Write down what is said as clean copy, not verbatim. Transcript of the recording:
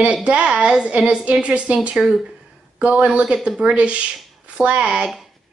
And it does, and it's interesting to go and look at the British flag.